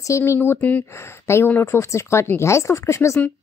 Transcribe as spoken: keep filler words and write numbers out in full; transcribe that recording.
zehn Minuten bei hundertfünfzig Grad in die Heißluft geschmissen.